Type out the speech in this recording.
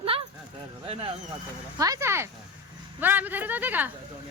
ना? व्हायचं आहे. बरं, आम्ही घरी जाते का?